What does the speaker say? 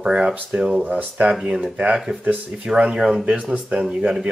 Perhaps they'll stab you in the back. If you run your own business, then you got to be